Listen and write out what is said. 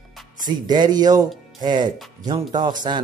See, Daddy-O had Young Dolph sign.